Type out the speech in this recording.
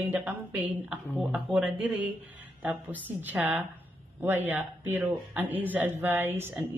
The campaign, ako ra dire, tapos si Ja waya, pero an isa advice, an.